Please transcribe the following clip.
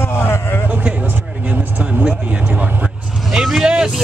Okay, let's try it again, this time with the anti-lock brakes. ABS!